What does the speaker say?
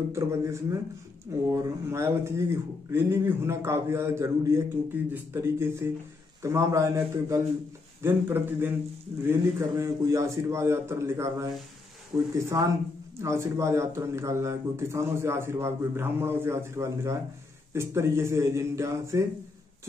उत्तर प्रदेश में। और मायावती जी की रैली भी होना काफ़ी ज़्यादा जरूरी है, क्योंकि जिस तरीके से तमाम राजनीतिक दल दिन प्रतिदिन रैली कर रहे हैं, कोई आशीर्वाद यात्रा निकाल रहा है, कोई किसान आशीर्वाद यात्रा निकाल रहा है, कोई किसानों से आशीर्वाद, कोई ब्राह्मणों से आशीर्वाद ले रहा है, इस तरीके से एजेंडा से।